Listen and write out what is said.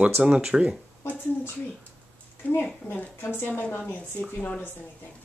What's in the tree? What's in the tree? Come here a minute. Come stand by Mommy and see if you notice anything.